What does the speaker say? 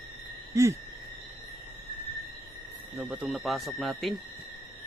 Hi! Ano ba itong napasok natin?